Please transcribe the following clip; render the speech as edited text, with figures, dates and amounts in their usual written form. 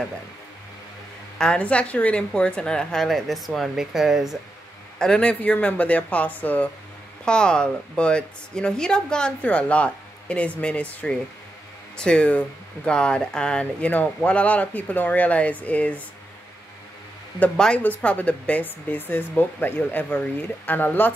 And it's actually really important that I highlight this one because I don't know if you remember the Apostle Paul, but he'd have gone through a lot in his ministry to God. And what a lot of people don't realize is the Bible is probably the best business book that you'll ever read. And a lot